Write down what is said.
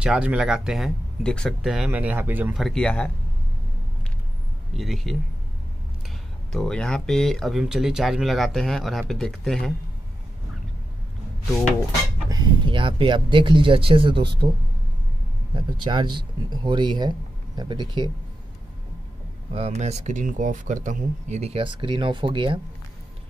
Charge में लगाते हैं। देख सकते हैं मैंने यहाँ पे जम्फर किया है, ये देखिए। तो यहाँ पे अभी हम चलिए चार्ज में लगाते हैं और यहाँ पे देखते हैं। तो यहाँ पे आप देख लीजिए अच्छे से दोस्तों, यहाँ पे चार्ज हो रही है। यहाँ पे देखिए, मैं स्क्रीन को ऑफ करता हूँ, ये देखिए स्क्रीन ऑफ हो गया।